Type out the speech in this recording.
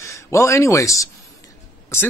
Well, anyways, since